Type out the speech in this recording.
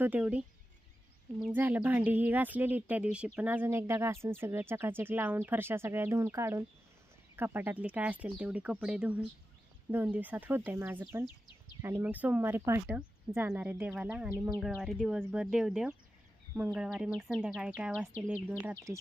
तो तेवढी. मग झालं, भांडी ही घासलेली त्या दिवशी, पण अजून एकदा घासून सगळं चकाचक लावून, फरशा सगळ्या धुवून काढून, कपाटातली काय असतील तेवढी कपडे धुवून 2 दिवसात होतं आहे माझं पण. आणि मग सोमवारी पहाटं जाणार आहे देवाला आणि मंगळवारी दिवसभर देवदेव. मंगळवारी मग संध्याकाळी काय वाजतील 1-2 रात्रीच्या.